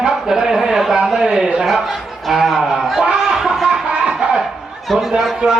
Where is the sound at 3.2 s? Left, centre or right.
Centre.